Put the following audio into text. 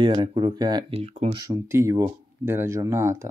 Vedere quello che è il consuntivo della giornata.